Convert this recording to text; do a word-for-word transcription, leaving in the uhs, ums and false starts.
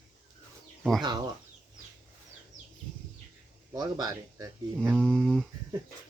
สีขาวอ่ะ ร้อยกว่าบาทเองแต่ดี อืม